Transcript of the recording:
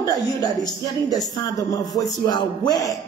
That you that is hearing the sound of my voice, you are aware.